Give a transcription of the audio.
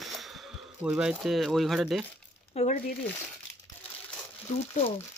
ওই বাড়িতে ওই ঘরে দে। ওই ঘরে দিয়ে দিয়েছি দুটো।